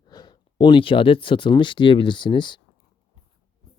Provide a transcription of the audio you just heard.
12 adet satılmış diyebilirsiniz.